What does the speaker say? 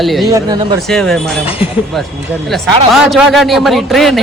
વિવેકના number save હે મારામાં. બસ હું કરી. એટલે 5 વાગ્યાની અમારી ટ્રેન.